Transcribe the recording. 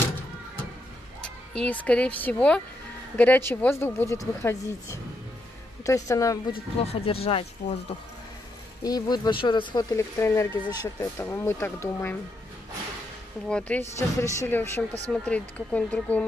И, скорее всего, горячий воздух будет выходить. То есть она будет плохо держать воздух. И будет большой расход электроэнергии за счет этого. Мы так думаем. Вот. И сейчас решили, в общем, посмотреть какую-нибудь другую.